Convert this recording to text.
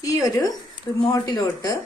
ഈ ഒരു റിമോട്ടിലോട്ട്.